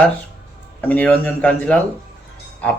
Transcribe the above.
আমি নিরঞ্জন কাঞ্জিলাল।